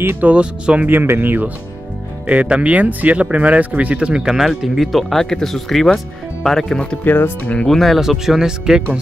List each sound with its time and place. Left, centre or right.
0.2 s speech: right
0.8 s speech: right
2.2 s speech: right; by 6.8 s centre
7.1 s speech: left
7.6 s speech: centre
8.0 s speech: centre